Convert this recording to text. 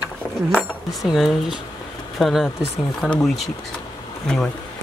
This thing, I just found out this thing is kind of booty cheeks. Anyway.